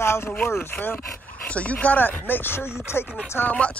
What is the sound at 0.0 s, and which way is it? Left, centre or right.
Speech, left.